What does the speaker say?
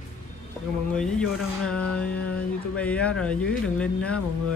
Rồi mọi người nhớ vô trong YouTube á, rồi dưới đường link á mọi người.